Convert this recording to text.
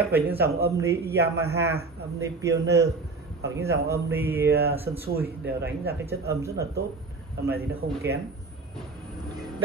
Về những dòng âm ly Yamaha, âm ly Pioneer hoặc những dòng âm ly Sansui đều đánh ra cái chất âm rất là tốt. Âm này thì nó không kén.